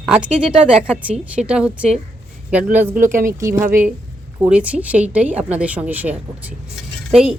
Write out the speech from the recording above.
আজকে যেটা দেখাচ্ছি সেটা হচ্ছে গ্ল্যাডুলাসগুলোকে আমি কিভাবে করেছি সেইটাই আপনাদের সঙ্গে শেয়ার করছি। তাই।